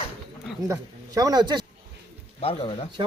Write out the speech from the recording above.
ఇందా శ్యామన వచ్చే. భార్గవేడా?